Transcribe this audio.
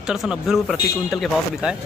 70 से 90 रुपये प्रति क्विंटल के भाव से बिका है।